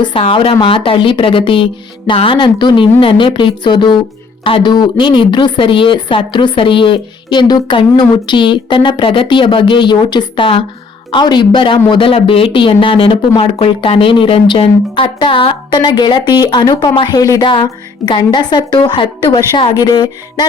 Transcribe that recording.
ಸಾವಿರ ಮಾತಾಡ್ಲಿ ಪ್ರಗತಿ, ನಾನಂತೂ ನಿನ್ನನ್ನೇ ಪ್ರೀತಿಸೋದು. ಅದು ನೀನಿದ್ರೂ ಸರಿಯೇ ಸತ್ರು ಸರಿಯೇ ಎಂದು ಕಣ್ಣು ಮುಚ್ಚಿ ತನ್ನ ಪ್ರಗತಿಯ ಬಗ್ಗೆ ಯೋಚಿಸ್ತಾ ಅವರಿಬ್ಬರ ಮೊದಲ ಭೇಟಿಯನ್ನ ನೆನಪು ಮಾಡ್ಕೊಳ್ತಾನೆ ನಿರಂಜನ್. ಅತ್ತ ತನ್ನ ಗೆಳತಿ ಅನುಪಮ ಹೇಳಿದ, ಗಂಡ ಸತ್ತು 10 ವರ್ಷ ಆಗಿದೆ. ನಾನು.